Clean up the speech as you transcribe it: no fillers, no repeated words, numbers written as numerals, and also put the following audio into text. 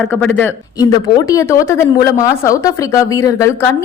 பார்க்கப்படுது. இந்த போட்டியை தோத்ததன் மூலமா சவுத் ஆப்பிரிக்கா வீரர்கள்.